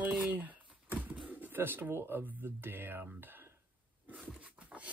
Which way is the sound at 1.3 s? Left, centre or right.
Right.